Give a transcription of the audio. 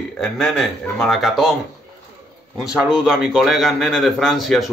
El nene, el malacatón. Un saludo a mi colega el nene de Francia, su